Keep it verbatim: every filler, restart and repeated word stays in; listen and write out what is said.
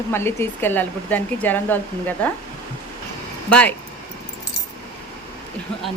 మళ్ళీ తీసుకెళ్ళాలి. ఇప్పుడు దానికి జ్వరం తోలుతుంది కదా. బాయ్.